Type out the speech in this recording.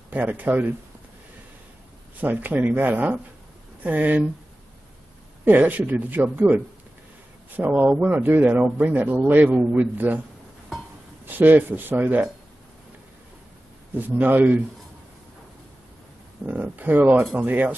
Powder coated, so cleaning that up, and yeah, that should do the job good. So when I do that, I'll bring that level with the surface so that there's no perlite on the